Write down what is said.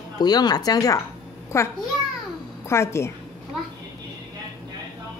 不用了，这样就好，快，快点。好吧。